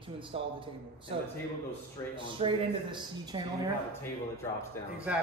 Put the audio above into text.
To install the table. So the table goes straight on straight into this C channel here. You have a table that drops down. Exactly.